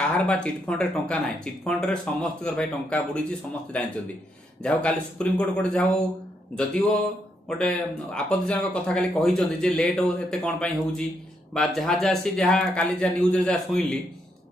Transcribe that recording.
କାହାର ବା ଚିଟଫଣ୍ଡରେ ଟଙ୍କା ନାହିଁ? ଚିଟଫଣ୍ଡରେ ସମସ୍ତଙ୍କର ଭାଇ ଟଙ୍କା ବୁଡ଼ିଛି, ସମସ୍ତେ ଜାଣିଛନ୍ତି। ଯାହା ହଉ, କାଲି ସୁପ୍ରିମକୋର୍ଟ ଗୋଟେ ଯାହା ହଉ, ଯଦିଓ ଗୋଟେ ଆପତ୍ତିଜନକ କଥା କାଲି କହିଛନ୍ତି ଯେ ଲେଟ୍ ଏତେ କ'ଣ ପାଇଁ ହେଉଛି, ବା ଯାହା ଯାହା ସେ ଯାହା କାଲି ଯାହା ନ୍ୟୁଜ୍ରେ ଯାହା ଶୁଣିଲି।